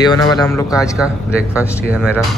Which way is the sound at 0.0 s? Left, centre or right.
Centre.